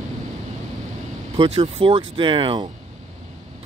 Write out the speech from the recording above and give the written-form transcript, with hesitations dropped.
Put your forks down.